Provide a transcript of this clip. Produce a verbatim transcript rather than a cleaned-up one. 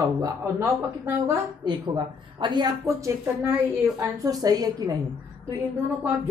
हुआ और नौ का कितना होगा, एक होगा। अब ये आपको चेक करना है ये आंसर सही है कि नहीं, तो इन दोनों को आप।